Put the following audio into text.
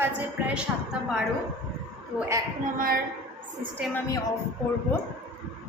বাজে প্রায় 7:12। তো এখন আমার সিস্টেম আমি অফ করব।